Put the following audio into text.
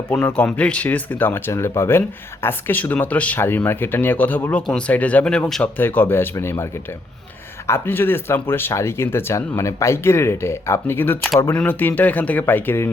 পণ্যের complete series কিন্তু আমার চ্যানেলে পাবেন। আজকে শুধুমাত্র শাড়ির মার্কেটটা নিয়ে কথা বলবো, কোন সাইডে যাবেন এবং সপ্তাহে কবে আসবেন এই মার্কেটে। আপনি যদি ইসলামপুরে শাড়ি কিনতে চান, মানে পাইকারি রেটে, আপনি কিন্তু সর্বনিম্ন তিনটা এখান থেকে পাইকারি।